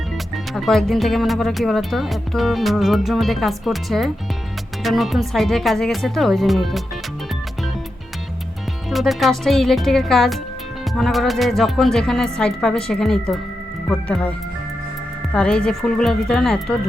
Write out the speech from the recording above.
আর কয়েকদিন থেকে মনে করো কি বলতো, এত রৌদ্রের মধ্যে কাজ করছে, এটা নতুন সাইডের কাজে গেছে তো ওই জন্যই তো। তো ওদের কাজটাই ইলেকট্রিকের কাজ, মনে করো যে যখন যেখানে সাইড পাবে সেখানেই তো করতে হয়। আর এই যে ফুলগুলোর ভিতরে না এত।